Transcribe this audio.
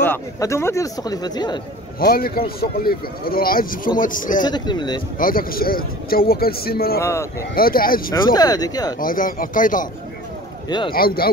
هادو ما ديال السوق اللي فات ياك؟ ها اللي كان السوق اللي فات، هادو راه عاد جبتهم هاد السلعة. هذاك اللي ملي هذاك حتى هو كان السيمانة. هذا عاد جبتو. عود هذاك ياك؟ هذا قيطه ياك. عاود.